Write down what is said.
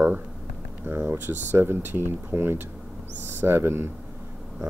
Which is 17.7.